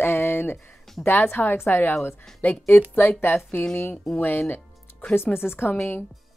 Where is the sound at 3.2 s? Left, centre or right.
Left.